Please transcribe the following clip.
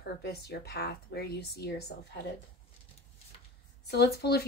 Purpose, your path, where you see yourself headed. So let's pull a few.